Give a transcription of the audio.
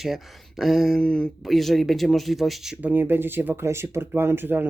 Jeżeli będzie możliwość, bo nie będziecie w okresie portualnym, przytualnym.